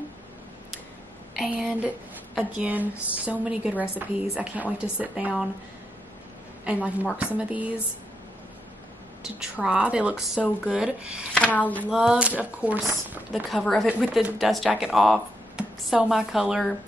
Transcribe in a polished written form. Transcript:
And again, so many good recipes. I can't wait to sit down and like mark some of these to try. They look so good. And I loved, of course, the cover of it with the dust jacket off. So my color.